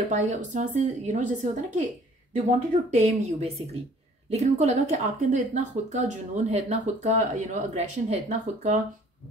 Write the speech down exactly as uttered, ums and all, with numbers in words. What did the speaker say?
पाए उस तरह से, you know जैसे होता है ना कि they wanted to tame you basically, लेकिन उनको लगा कि आपके अंदर इतना खुद का जुनून है, इतना खुद का you know aggression है, इतना खुद का।